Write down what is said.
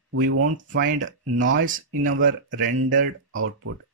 We won't find noise in our rendered output.